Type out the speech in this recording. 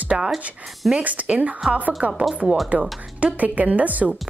Starch mixed in half a cup of water to thicken the soup.